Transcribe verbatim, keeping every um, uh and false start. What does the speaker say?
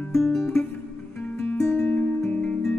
(no speech)